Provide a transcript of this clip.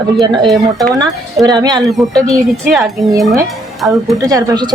মোটাও না। এবার আমি আলুর পুরটা দিয়ে দিচ্ছি আগে নিয়মে। আলুর পুরটা চারপাশে।